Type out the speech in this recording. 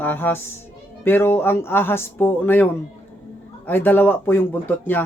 Ahas. Pero ang ahas po na yon ay dalawa po yung buntot niya.